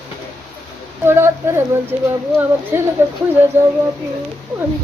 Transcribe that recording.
রাত করে বলছি, বাবু, আমার ছেলেকে খুঁজে যাও বাবু, আমি।